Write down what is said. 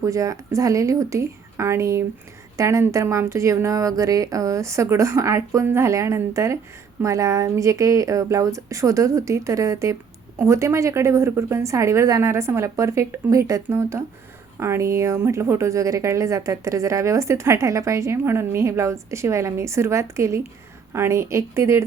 पूजा झालेली होती आणि त्यानंतर मग आमचं जेवणं वगैरे सगळं आटपून झाल्यानंतर मी जे काही ब्लाऊज शोधत होती तर ते होते माझ्याकडे भरपूर, पण साडीवर जाणार असं मला परफेक्ट भेटत नव्हतं. आणि म्हटलं फोटोज वगैरे काढले जातात तर जरा व्यवस्थित वाटायला पाहिजे, म्हणून मी हे ब्लाऊज शिवायला मी सुरुवात केली. आणि 1 ते 1.5.